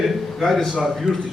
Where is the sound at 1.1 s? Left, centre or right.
Right.